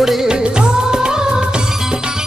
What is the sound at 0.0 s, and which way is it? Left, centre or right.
Music, centre.